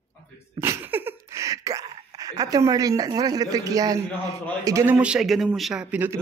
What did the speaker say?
Ate Marlene, walang electric yan. You know how to ride? Igano mo siya, igano mo siya. Pinutin.